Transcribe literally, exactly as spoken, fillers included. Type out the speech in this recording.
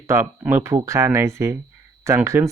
ตอบเมื่อพูกค่าในเสจังขึ้น